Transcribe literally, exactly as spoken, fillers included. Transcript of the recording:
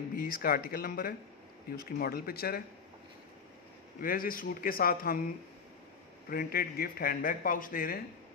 बीस का article number है, ये उसकी मॉडल पिक्चर है। व्यूअर्स, इस सूट के साथ हम printed gift handbag pouch दे रहे हैं।